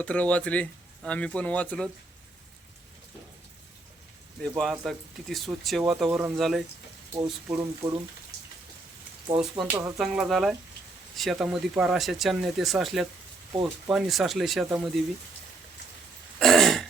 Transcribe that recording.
पत्र वाचले, आम्ही पण वाचलो. हे पहा, आता किती स्वच्छ वातावरण झालंय पाऊस पडून पडून. पाऊस पण तसा चांगला झालाय. शेतामध्ये पार अशा चांदण्या ते साचल्यात, पाऊस पाणी साचलंय शेतामध्ये बी.